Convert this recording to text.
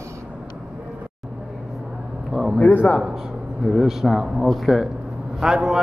Well, maybe It is now. It is now. Okay. Hi, everyone.